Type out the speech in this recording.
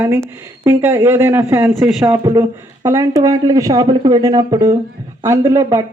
కానీ ఇంకా ఏదైనా ఫ్యాన్సీ షాపులు అలాంటి వాటికి షాపులకు వెళ్ళినప్పుడు అందులో.